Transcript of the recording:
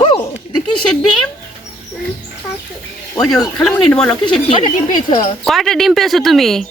এটা কিসের ডিম? ওই যে খালামুনি বলো কিসের ডিম? ডিম পেয়েছো? কয়টা ডিম পেয়েছো তুমি?